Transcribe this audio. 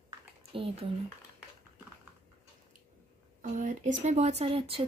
ये दोनों। और इसमें बहुत सारे अच्छे।